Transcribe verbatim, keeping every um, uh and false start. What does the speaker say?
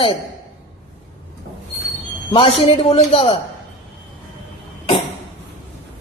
आहेत. माशी नीट बोलून जावा.